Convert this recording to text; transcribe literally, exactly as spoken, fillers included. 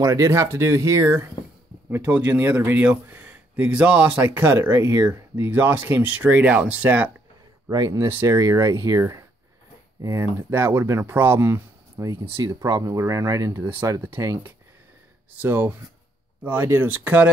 What I did have to do here, I told you in the other video, the exhaust, I cut it right here. The exhaust came straight out and sat right in this area right here. And that would have been a problem. Well, you can see the problem. It would have ran right into the side of the tank. So all I did was cut it.